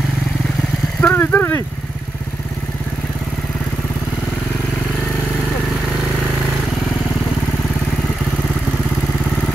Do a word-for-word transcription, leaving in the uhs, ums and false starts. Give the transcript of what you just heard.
Drži, drži!